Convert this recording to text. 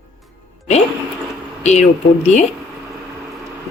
এর ওপর দিয়ে।